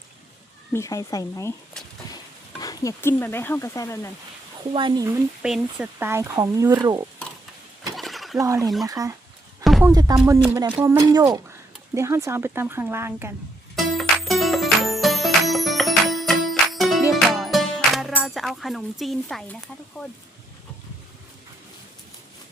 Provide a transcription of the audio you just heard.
มีใครใส่ไหม อยากกินแบบใดเฮาก็ใส่แบบนั้น เพราะว่านี่มันเป็นสไตล์ของยุโรป ล้อเล่นนะคะ เฮาคงจะตำบนนี้บ่ได้เพราะว่ามันโยก เดี๋ยวเฮาจะเอาไปตำข้างล่างกัน เรียบร้อย มาเราจะเอาขนมจีนใส่นะคะทุกคน